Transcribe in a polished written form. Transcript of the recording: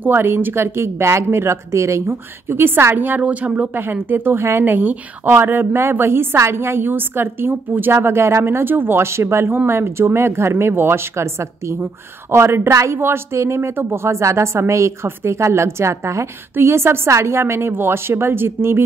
को अरेंज करके एक बैग में रख दे रही हूँ, क्योंकि साड़ियाँ रोज़ हम लोग पहनते तो हैं नहीं, और मैं वही साड़ियाँ यूज़ करती हूँ पूजा वगैरह में ना, जो वॉशेबल हो, जो मैं घर में वॉश कर सकती हूँ। और ड्राई वॉश देने में तो बहुत ज़्यादा समय एक हफ्ते का लग जाता है। तो ये सब साड़ियाँ मैंने वॉशेबल जितनी भी